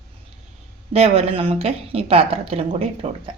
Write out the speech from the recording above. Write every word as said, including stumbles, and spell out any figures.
ഇതേപോലെ നമുക്ക് ഈ പാത്രത്തിലും കൂടി ഇട്ട് കൊടുക്കാം.